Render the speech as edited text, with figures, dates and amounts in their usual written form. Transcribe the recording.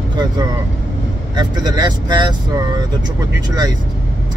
Because after the last pass, the truck was neutralized.